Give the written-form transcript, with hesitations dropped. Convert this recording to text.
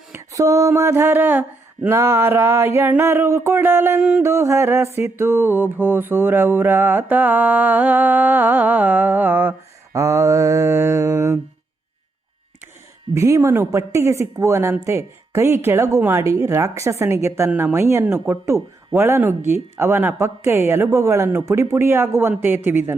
ಸೋಮಧರ ನಾರಾಯಣರು ಕೊಡಲೆಂದು ಹರಸಿತು ಭೂಸುರವ್ರಾತ. ಭೀಮನು ಪಟ್ಟಿಗೆ ಸಿಕ್ಕುವನಂತೆ ಕೈ ಕೆಳಗು ಮಾಡಿ ರಾಕ್ಷಸನಿಗೆ ತನ್ನ ಮೈಯನ್ನು ಕೊಟ್ಟು ಒಳನುಗ್ಗಿ ಅವನ ಪಕ್ಕೆ ಎಲುಬುಗಳನ್ನು ಪುಡಿಪುಡಿಯಾಗುವಂತೆ ತಿವಿದನು.